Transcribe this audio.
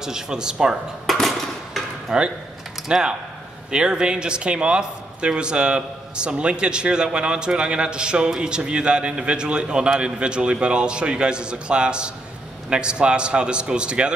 For the spark. All right, now the Airvane just came off. There was some linkage here that went onto it. I'm gonna have to show each of you that individually. Well, not individually, but I'll show you guys as a class, next class, how this goes together.